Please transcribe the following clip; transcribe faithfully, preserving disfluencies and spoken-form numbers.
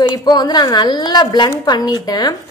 So இப்போ வந்து நான் நல்லா பிளெண்ட் பண்ணிட்டேன்.